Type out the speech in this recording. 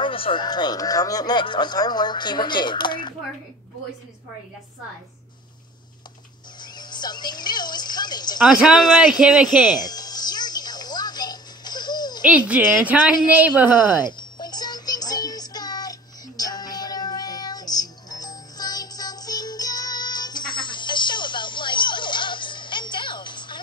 Dinosaur Train coming up next on Time Warner Cable Kids. Party, boys in his party. That's sus. Something new is coming to On Time Warner Cable Kids. You're gonna love it. It's your time neighborhood. When something seems bad, turn it around. Find something good. A show about life's little ups and downs.